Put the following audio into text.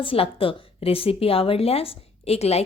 लागतं. रेसिपी आवडल्यास एक लाईक.